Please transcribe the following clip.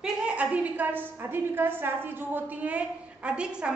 फिर है अधिविकर्ष। अधिविकर्ष राशि जो होती है अधिक।